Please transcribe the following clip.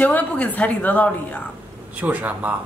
结婚不给彩礼得到礼啊？就是啊，妈。